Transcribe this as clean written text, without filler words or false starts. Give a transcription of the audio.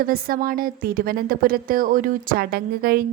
ദിവസമാണ് തിരുവനന്തപുരത്ത് ഒരു ചടങ്ങ് കഴിഞ്ഞ്.